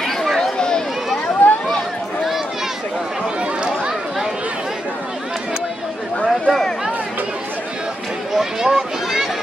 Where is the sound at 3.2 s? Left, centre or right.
Right.